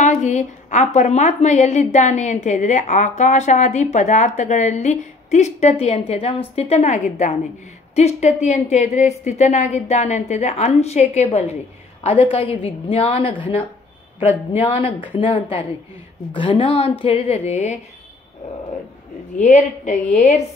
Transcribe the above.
ಆಗಿ ಆ ಪರಮಾತ್ಮ ಎಲ್ಲಿದ್ದಾನೆ ಅಂತ ಹೇಳಿದರೆ ಆಕಾಶಾದಿ ಪದಾರ್ಥಗಳಲ್ಲಿ ತಿಷ್ಠತಿ ಅಂತ ಹೇಳಿದ್ರೆ ಅವನು ಸ್ಥಿತನಾಗಿದ್ದಾನೆ. ತಿಷ್ಠತಿ ಅಂತ ಹೇಳಿದ್ರೆ ಸ್ಥಿತನಾಗಿದ್ದಾನೆ ಅಂತ ಹೇಳಿದ್ರೆ ಅನ್ಶೇಕೇಬಲ್ ರೀ. ಅದಕ್ಕಾಗಿ ವಿಜ್ಞಾನ ಘನ, ಪ್ರಜ್ಞಾನ ಘನ ಅಂತಾರೆ ರೀ. ಘನ ಅಂತ ಹೇಳಿದರೆ ಏರ್.